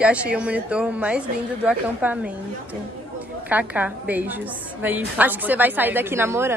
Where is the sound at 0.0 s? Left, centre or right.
Centre.